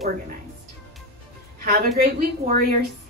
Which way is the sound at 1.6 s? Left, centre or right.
Right.